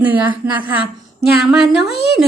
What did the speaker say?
เหนือนะคะย่างมาน้อยหนึ่ง